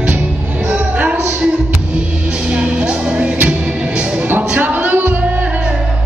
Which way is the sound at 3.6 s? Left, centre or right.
Centre.